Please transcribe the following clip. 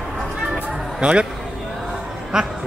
Yang lagi? Hah?